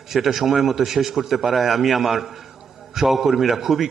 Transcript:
সেটা সময় মতো শেষ করতে পারায় আমি আমার সহকর্মীরা খুবই।